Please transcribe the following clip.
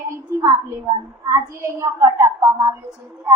અહીંથી માપ લેવાનું. આ જે અહીંયા કટ આપવામાં આવ્યો છે.